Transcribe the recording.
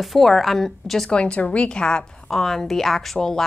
Before, I'm just going to recap on the actual